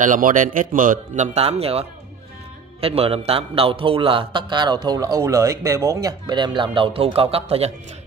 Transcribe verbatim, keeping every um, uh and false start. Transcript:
Đây là model S M năm tám nha các bác. S M năm tám, đầu thu là tất cả đầu thu là U L X B bốn nha. Bên em làm đầu thu cao cấp thôi nha.